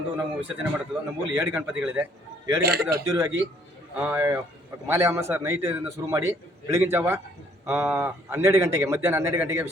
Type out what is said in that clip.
ನಾವು ವಿಸರ್ಜನೆ ಮಾಡುತ್ತದೆ. ನಮ್ಮೂರಲ್ಲಿ 7 ಗಣಪತಿಗಳಿದೆ. 7 ಗಣಪತಿ ಅದ್ದೂರಿಯಾಗಿ ಮಾಲೆ ಅಮಾವಾಸ್ಯೆ ನೈಟಿಂದ ಶುರು ಮಾಡಿ ಬೆಳಗಿನ ಜಾವ 12 ಗಂಟೆಗೆ, ಮಧ್ಯಾಹ್ನ 12 ಗಂಟೆಗೆ.